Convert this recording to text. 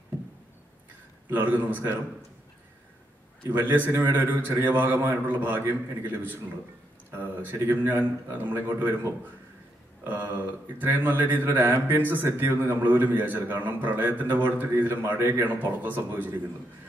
എല്ലാവർക്കും നമസ്കാരം. ഈ വലിയ സിനിമയുടെ ഒരു ചെറിയ ഭാഗമായിട്ടുള്ള ഭാഗ്യം എനിക്ക് ലഭിച്ചിട്ടുണ്ട്. ശരിക്കും ഞാൻ നമ്മളിങ്ങോട്ട് വരുമ്പോൾ ഇത്രയും നല്ല രീതിയിലൊരു ആംബിയൻസ് സെറ്റ് ചെയ്യുമെന്ന് നമ്മൾ പോലും വിചാരിച്ചില്ല. കാരണം പ്രളയത്തിന്റെ പോലത്തെ രീതിയിൽ മഴയൊക്കെയാണ് പുറത്ത് സംഭവിച്ചിരിക്കുന്നത്.